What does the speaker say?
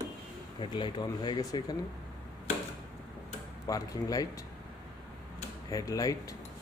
Headlight on হয়ে গেছে এখানে, parking light, headlight.